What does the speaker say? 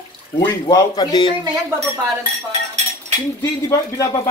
Uy, wow ka din. Later na yan, bababaran pa. Hindi, di ba binababa?